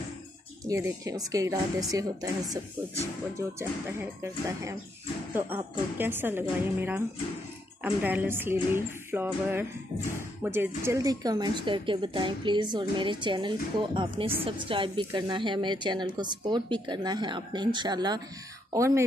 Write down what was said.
ये देखें, उसके इरादे से होता है सब कुछ, वो जो चाहता है करता है। तो आपको कैसा लगा ये मेरा अमरेलिस लिली फ्लावर, मुझे जल्दी कमेंट्स करके बताएं प्लीज़। और मेरे चैनल को आपने सब्सक्राइब भी करना है, मेरे चैनल को सपोर्ट भी करना है आपने इंशाल्लाह। और मैं।